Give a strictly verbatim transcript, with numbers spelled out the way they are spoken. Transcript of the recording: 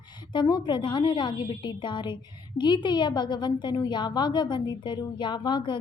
ತಮೋಪ್ರಧಾನರಾಗಿ ಬಿಟ್ಟಿದ್ದಾರೆ. ಗೀತೆಯ ಭಗವಂತನು ಯಾವಾಗ ಬಂದಿದ್ದರು, ಯಾವಾಗ.